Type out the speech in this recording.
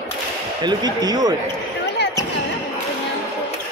Hello Kitty kot.